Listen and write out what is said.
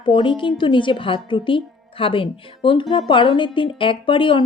পরে কিন্তু নিজে ভাত রুটি খাবেন। বন্ধুরা, পারণের দিন একবারই।